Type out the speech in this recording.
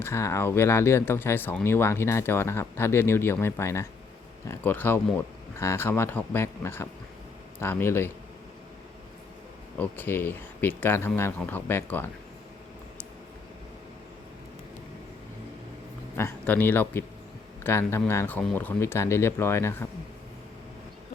ค่าเอาเวลาเลื่อนต้องใช้ 2 นิ้ววางที่หน้าจอนะครับ ถ้าเลื่อนนิ้วเดียวไม่ไปนะ กดเข้าโหมดหาคำว่า Talkback นะครับ ตามนี้เลย โอเค ปิดการทำงานของ Talkback ก่อน อ่ะตอนนี้เราปิดการทำงานของโหมดคนพิการได้เรียบร้อยนะครับ